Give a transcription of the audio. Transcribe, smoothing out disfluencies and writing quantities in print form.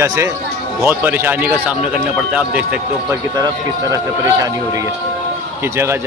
से बहुत परेशानी का सामना करना पड़ता है। आप देख सकते हो ऊपर की तरफ किस तरह से परेशानी हो रही है कि जगह।